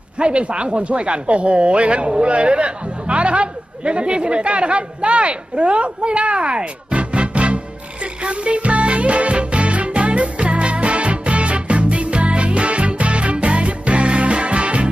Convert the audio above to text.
ให้เป็น 3 คนช่วยกัน โอ้โหอย่างนั้นหมูเลยนะเนี่ย เอานะครับ1นาที49นะครับ ได้หรือไม่ได้ จะทำได้ไหม ทำได้หรือเปล่า จะทำได้ไหม ทำได้หรือเปล่า